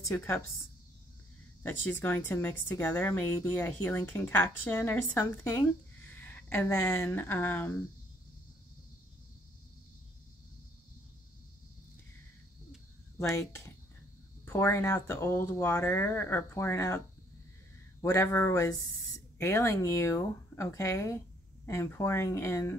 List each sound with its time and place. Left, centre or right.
0.0 s a woman's voice: centre
1.6 s a woman's voice: centre
14.4 s a woman's voice: centre
18.0 s a woman's voice: centre